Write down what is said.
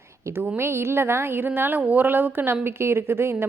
இதுவுமே இல்லை தான், இருந்தாலும் ஓரளவுக்கு நம்பிக்கை இருக்குது. இந்த.